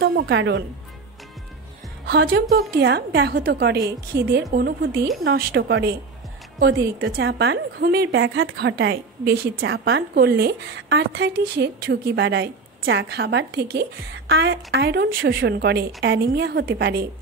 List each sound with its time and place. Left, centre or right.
0.0 s a woman's voice: right
2.0 s a woman's voice: right
9.6 s a woman's voice: right